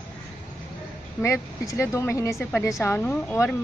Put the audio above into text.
मैं पिछले 2 महीने से परेशान हूँ और।